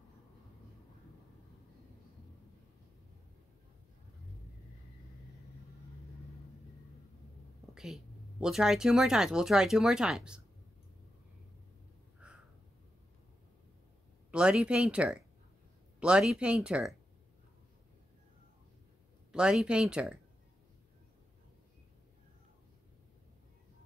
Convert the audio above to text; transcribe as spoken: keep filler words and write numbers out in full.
Okay, we'll try two more times. We'll try two more times. Bloody painter. Bloody painter. Bloody painter.